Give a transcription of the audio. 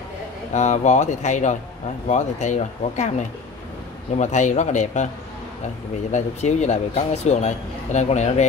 Vỏ thì thay rồi. Đó, vỏ thì thay rồi, vỏ cam này, nhưng mà thay rất là đẹp ha. Đây, vì đây chút xíu với lại bị cắn cái sườn này cho nên con này nó rẻ.